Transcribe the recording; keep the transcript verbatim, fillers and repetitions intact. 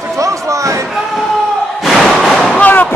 Clothesline. What a